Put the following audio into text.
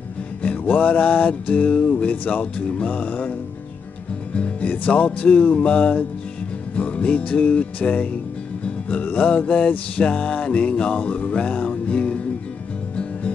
And what I do, it's all too much. It's all too much for me to take. The love that's shining all around you.